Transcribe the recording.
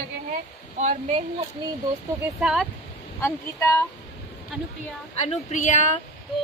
जगह है और मैं हूँ अपनी दोस्तों के साथ, अंकिता, अनुप्रिया। तो।